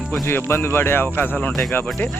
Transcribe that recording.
కొంచెం ఇబ్బంది పడే అవకాశాలు ఉంటాయి కాబట్టి.